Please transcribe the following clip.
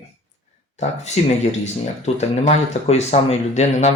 Так, всі ми є різні, як тут. Немає такої самої людини, навіть.